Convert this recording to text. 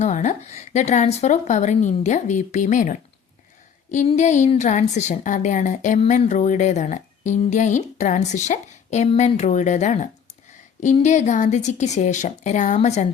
പുസ്തകമാണ് The Transfer of Power in India, VP Menon. India in Transition ആരുടെയാണ്? MN റോയുടേതാണ്. India in transition MN റോയുടേതാണ്. India ഗാന്ധിജിക്ക് ശേഷം രാമചന്ദ്രൻ.